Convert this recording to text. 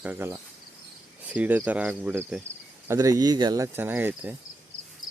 ಆಗಲ್ಲ, ಸೀಡೆ ಥರ ಆಗಿಬಿಡುತ್ತೆ. ಆದರೆ ಈಗೆಲ್ಲ ಚೆನ್ನಾಗೈತೆ.